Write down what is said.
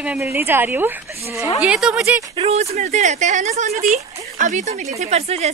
मैं मिलने जा रही हूँ। ये तो मुझे रोज मिलते रहते हैं ना सोनू दी, अभी तो मिले थे परसों।